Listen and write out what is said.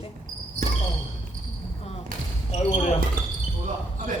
아이고, 허리야.